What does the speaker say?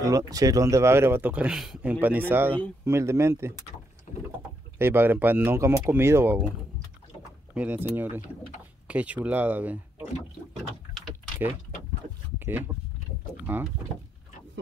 Chilón de bagre va a tocar empanizada, humildemente. Ey, bagre empanizado, nunca hemos comido, babo. Miren, señores, qué chulada, ve. ¿Qué? ¿Qué? ¿Ah?